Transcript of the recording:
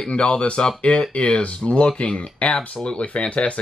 All this up, it is looking absolutely fantastic.